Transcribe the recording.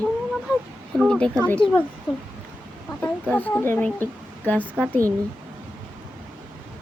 এখন কি দেখা যায়? এক কাজ করে আমি একটা গাছ কাটিয়ে নি।